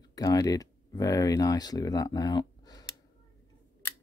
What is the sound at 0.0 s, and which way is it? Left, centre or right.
Speech, centre.